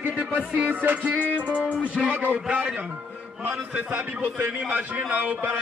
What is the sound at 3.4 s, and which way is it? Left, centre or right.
A man's voice, right.